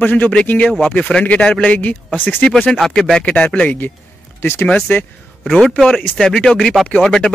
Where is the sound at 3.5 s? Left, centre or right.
Left.